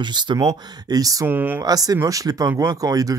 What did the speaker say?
Justement, et ils sont assez moches les pingouins quand ils deviennent.